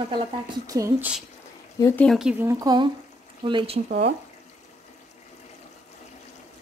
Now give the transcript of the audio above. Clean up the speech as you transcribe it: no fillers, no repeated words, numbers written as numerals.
Ela tá aqui quente, eu tenho que vir com o leite em pó.